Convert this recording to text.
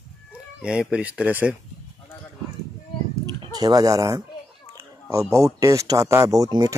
यहीं पर इस तरह से छेवा जा रहा है और बहुत टेस्ट आता है, बहुत मीठा।